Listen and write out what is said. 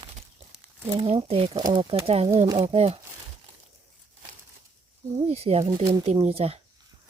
แดงหางแตกก็ออกกะจ้า เริ่มออกแล้ว อุ้ย เสือมันเต็มเต็มอยู่จ้ะ